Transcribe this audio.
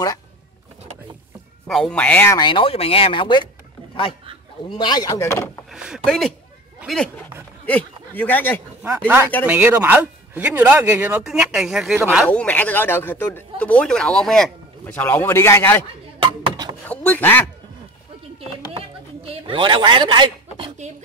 Đó. Lộn mẹ mày, nói cho mày nghe mày không biết. Thôi, đụng má dạo này. Biến đi. Biến đi. Đi, vô khác đi. Đi đó, mày kêu tao mở, mày dính vô đó kìa nó cứ ngắt này kêu tao mở. Đủ mẹ tao gọi được, tôi búa cho đầu ông nghe. Mày sao lộn mày đi ra sao đi. Không biết. Nè. Có chuyện chìm nghe, có chuyện chìm. Ngồi đâu què lắm đây. Có chuyện chìm.